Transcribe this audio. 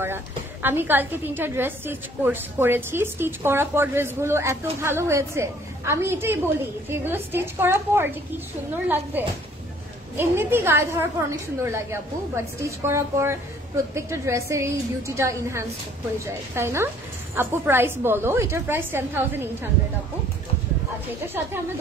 আমি কালকে তিনটা ড্রেস স্টিচ করেছি। স্টিচ করার পর ড্রেসগুলো এত ভালো হয়েছে। আমি এটাই বলি যে এগুলো স্টিচ করার পর যে কি সুন্দর লাগবে। এমনিতেই গায়ে ধরার পর অনেক সুন্দর লাগে আপু, বাট স্টিচ করার পর প্রত্যেকটা ড্রেসের এই বিউটিটা ইনহ্যান্স হয়ে যায়, তাই না আপু? প্রাইস বলো। এটার প্রাইস 10,800 আপু। আচ্ছা, এটার সাথে আমরা